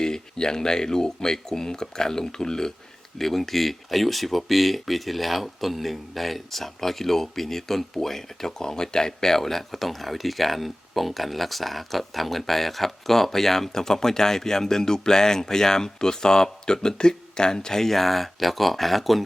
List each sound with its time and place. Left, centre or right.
0.0 s speech: left; by 19.2 s centre